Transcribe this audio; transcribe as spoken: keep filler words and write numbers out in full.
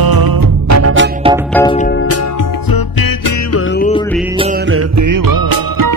சத்திய ஜீவ ஒளியான தேவா.